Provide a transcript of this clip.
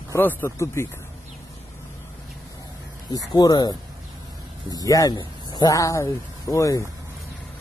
Просто тупик. И скорая в яме. Ой.